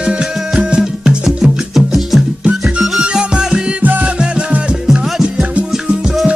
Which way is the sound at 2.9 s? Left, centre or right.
Centre.